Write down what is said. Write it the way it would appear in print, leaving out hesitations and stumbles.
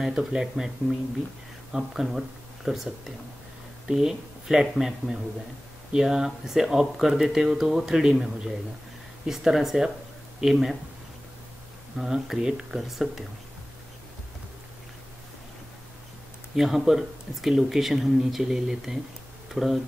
है तो flat map में भी आप कन्वर्ट कर सकते हो। तो ये फ्लैट मैप में हो गया, या इसे ऑफ कर देते हो तो वो 3D में हो जाएगा। इस तरह से आप ये मैप क्रिएट कर सकते हो। यहाँ पर इसकी लोकेशन हम नीचे ले लेते हैं, थोड़ा।